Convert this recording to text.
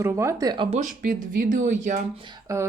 Або ж під відео я.